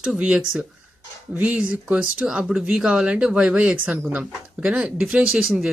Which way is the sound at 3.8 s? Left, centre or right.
Right.